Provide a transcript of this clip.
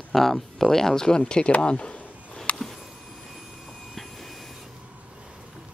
But yeah, let's go ahead and kick it on.